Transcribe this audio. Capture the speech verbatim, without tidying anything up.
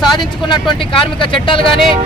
సాధించుకున్నటువంటి కార్మిక చట్టాలు కానీ.